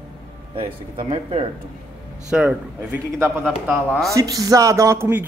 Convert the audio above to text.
É, esse aqui tá mais perto. Certo. Aí vê o que que dá pra adaptar lá. Se precisar dar uma comidinha.